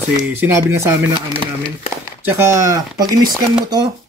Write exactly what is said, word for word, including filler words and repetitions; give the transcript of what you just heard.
Kasi sinabi na sa amin ng amo namin. Tsaka, pag in-scan mo to,